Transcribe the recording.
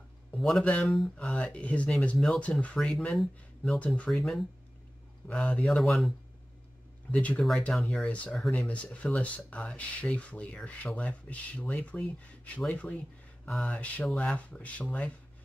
One of them, his name is Milton Friedman. Milton Friedman. The other one that you can write down here is, her name is Phyllis Schlafly, or Schlafly, Schlaf.